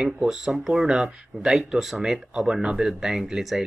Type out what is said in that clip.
ब्याङ्कको सम्पूर्ण दायित्व समेत अब नोबेल ब्याङ्कले चाहिँ।